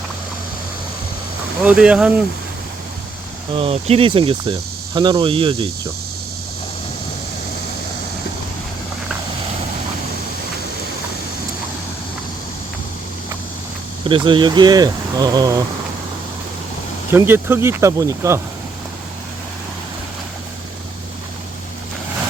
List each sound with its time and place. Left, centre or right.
1.6 s speech: centre
3.5 s speech: right
14.0 s speech: right
17.1 s speech: centre